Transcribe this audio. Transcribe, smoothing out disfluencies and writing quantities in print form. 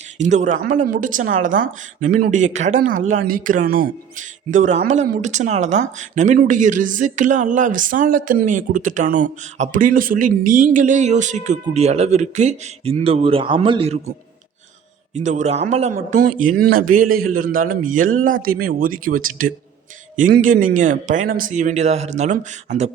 இந்த ஒரு அமலை முடித்தனால தான் நம்மினுடைய கடனை அல்லாஹ் நீக்கிறானோ, இந்த ஒரு அமலை முடித்தனால தான் நம்மினுடைய ரிசுக்கில் அல்லாஹ் விசாலத்தன்மையை கொடுத்துட்டானோ அப்படின்னு சொல்லி நீங்களே யோசிக்கக்கூடிய அளவிற்கு இந்த ஒரு அமல் இருக்கும். இந்த ஒரு அமலை மட்டும் என்ன வேலைகள் இருந்தாலும் எல்லாத்தையுமே ஒதுக்கி வச்சுட்டு எங்கே நீங்கள் பயணம் செய்ய வேண்டியதாக இருந்தாலும் அந்த.